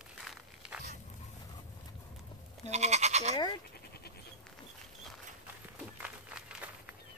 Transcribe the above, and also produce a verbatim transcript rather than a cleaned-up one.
You a little scared?